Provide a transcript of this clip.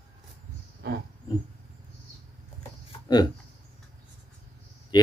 เออ